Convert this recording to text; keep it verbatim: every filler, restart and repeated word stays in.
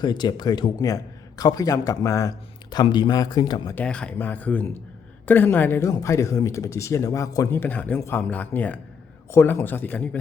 เคยเจ็บเคยทุกข์เนี่ยเขาพยายามกลับมาทำดีมากขึ้นกลับมาแก้ไขมากขึ้น ก็เลยทำนายในเรื่องของไพ่ The Hermit กับ Magician นะว่าคนที่มีปัญหาเรื่องความรักเนี่ย คนรักของชาวราศีกันย์ที่มีปัญ